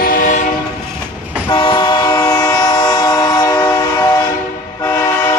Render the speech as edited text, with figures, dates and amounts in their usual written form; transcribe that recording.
(no speech)